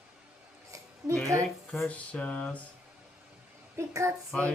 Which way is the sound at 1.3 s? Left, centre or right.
Right.